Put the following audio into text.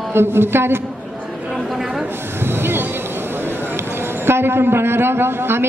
कार्यक्रम बनाएर हामी।